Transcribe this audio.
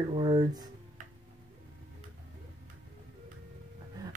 Words.